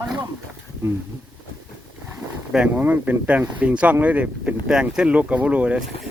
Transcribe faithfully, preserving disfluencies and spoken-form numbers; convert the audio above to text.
อืม แป้งว่ามันเป็นแป้งปิงซ่องเลยเด้เป็นแป้งเส้นลุกกับบ่รู้เลย